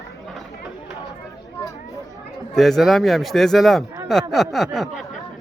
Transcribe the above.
Teyzelem gelmiş, teyzelem.